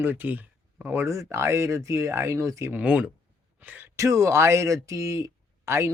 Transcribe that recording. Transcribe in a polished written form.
1503 to 1500.